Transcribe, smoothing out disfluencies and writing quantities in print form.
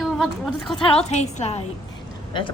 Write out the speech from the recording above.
What does Kotaro taste like?